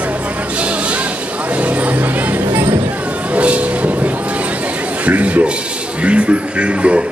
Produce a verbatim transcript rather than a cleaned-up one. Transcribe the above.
Kinder, liebe Kinder.